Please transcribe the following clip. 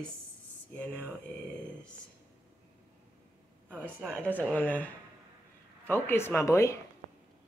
This, you know, is, oh, it's not, it doesn't want to focus, my boy.